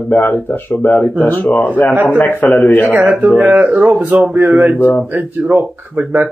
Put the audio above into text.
Beállításról beállításra, a megfelelő Igen, hát ugye Rob Zombie ő egy rock vagy.